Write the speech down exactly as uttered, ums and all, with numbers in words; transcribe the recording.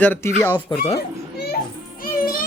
जरा T V off करतो हं.